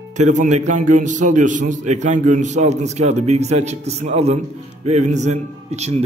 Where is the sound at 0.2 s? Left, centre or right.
Right.